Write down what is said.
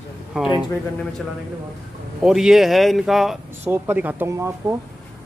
हाँ। ट्रेंच में करने में चलाने के लिए बहुत। और ये है इनका शॉप का दिखाता हूँ मैं आपको।